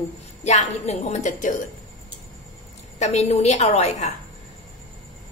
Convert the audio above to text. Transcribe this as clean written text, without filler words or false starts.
ยากนิดนึงเพราะมันจะจืด แต่เมนูนี้อร่อยค่ะ